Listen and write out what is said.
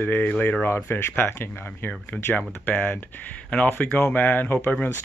Today, later on, finish packing. Now I'm here. We're gonna jam with the band. And off we go, man. Hope everyone's